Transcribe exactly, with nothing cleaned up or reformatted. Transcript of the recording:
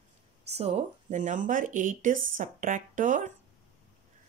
So the number eight is subtracted.